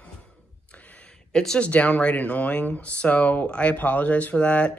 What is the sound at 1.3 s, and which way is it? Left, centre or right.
Speech, centre.